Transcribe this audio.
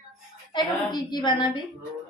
এখন কি কি বানাবি?